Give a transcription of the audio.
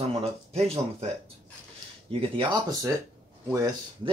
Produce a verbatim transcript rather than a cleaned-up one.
Somewhat of a pendulum effect. You get the opposite with this.